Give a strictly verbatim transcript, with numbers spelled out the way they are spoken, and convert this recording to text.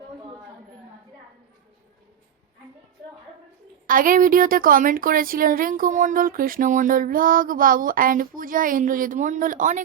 আগের ভিডিওতে কমেন্ট করেছিলেন রিঙ্কু মণ্ডল, কৃষ্ণ মণ্ডল blog, Babu and Puja, Indrajit Mondal. অনেক।